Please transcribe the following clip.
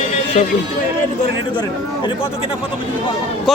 সবগুলো। ধরেন, এটা ধরেন, এটা কত কিনা, কত?